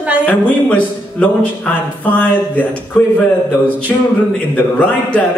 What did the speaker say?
And we must launch and fire that quiver, those children in the right direction.